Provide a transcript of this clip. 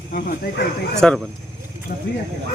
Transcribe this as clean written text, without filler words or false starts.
Sir ಬನ್ನಿ.